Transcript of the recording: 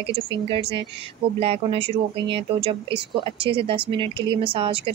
कि जो फिंगर्स हैं वो ब्लैक होना शुरू हो गई हैं। तो जब इसको अच्छे से 10 मिनट के लिए मसाज कर।